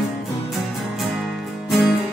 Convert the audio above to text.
(no speech)